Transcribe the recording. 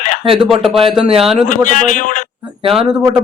ഇത് പൊട്ടപ്പായത്തം, ഞാനിത് പൊട്ടപ്പായത്തം, ഞാനിത് പൊട്ട.